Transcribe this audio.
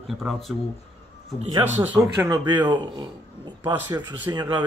Pravce u funkcionalnom Ja sam slučajno bio u Pasjaču Sinja glavi.